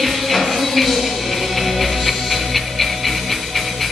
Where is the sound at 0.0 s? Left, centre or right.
Centre.